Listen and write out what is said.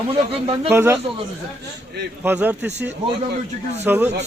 Amına koyayım benden mi fazla alıyorsunuz? Pazartesi, Oradan böyle salı.